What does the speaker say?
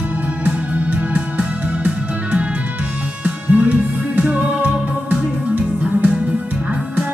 볼 수도 없는 사람.